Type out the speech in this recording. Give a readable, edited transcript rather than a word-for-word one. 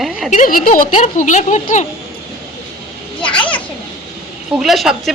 কিন্তু ওতে আর ফুগলা খুব একটা যাই আসে না। ফুগলা সবচেয়ে।